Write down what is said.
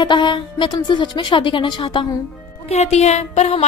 कहता है, मैं तुमसे सच में शादी करना चाहता हूँ। वो कहती है, पर हमारे।